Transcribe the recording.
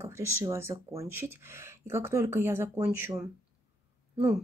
Решила закончить. И как только я закончу, ну,